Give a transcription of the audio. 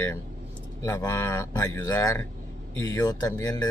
La va a ayudar. Y yo también le